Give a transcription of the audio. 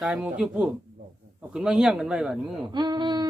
ตายหมู่อยู่พุ่มเอาขึ้นมาเฮี้ยงกันไว้บัดนี้งู อื